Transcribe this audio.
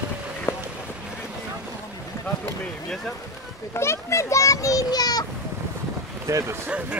Gaat doe mee. Wie is dat? Kijk me daar, Ilias. Jij dus.